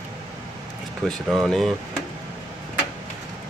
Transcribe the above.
Just push it on in.